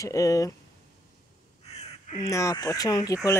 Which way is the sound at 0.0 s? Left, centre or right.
Centre.